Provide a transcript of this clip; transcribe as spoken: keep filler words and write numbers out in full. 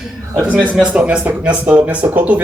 Ale to jest miasto, miasto, miasto, miasto kotów.